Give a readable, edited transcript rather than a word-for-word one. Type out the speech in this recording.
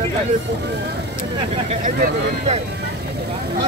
Ẹ jẹ́ kò lè níbẹ̀.